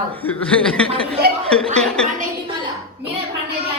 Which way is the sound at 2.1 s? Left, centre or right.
Centre.